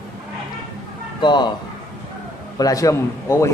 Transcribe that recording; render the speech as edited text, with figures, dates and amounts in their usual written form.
ก็ เวลาเชื่อม overhead.